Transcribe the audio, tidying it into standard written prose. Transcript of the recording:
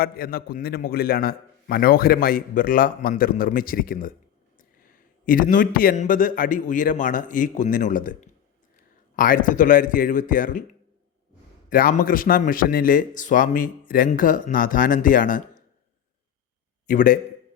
എന്ന കുന്നിന് മുകളിലാണ് മനോഹരമായി ബിർള മന്ദിർ നിർമ്മിച്ചിരിക്കുന്നത്. 280 അടി ഉയരമാണ് ഈ കുന്നിനുള്ളത്. 1976 രാമകൃഷ്ണ മിഷനിലെ സ്വാമി രംഗനാഥാനന്ദയാണ് ഇവിടെ.